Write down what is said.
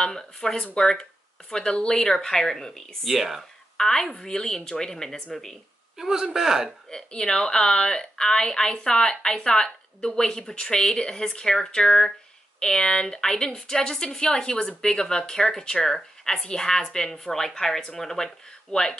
For his work for the later pirate movies. Yeah. I really enjoyed him in this movie. It wasn't bad. You know, I thought the way he portrayed his character, and I just didn't feel like he was as big of a caricature as he has been for like pirates and what